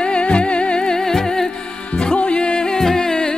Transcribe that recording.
Koje